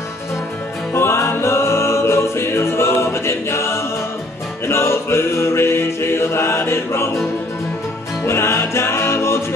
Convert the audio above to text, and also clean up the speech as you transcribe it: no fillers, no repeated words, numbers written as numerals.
Oh, I love those hills of old Virginia, and those Blue Ridge hills I did roam. When I die, won't you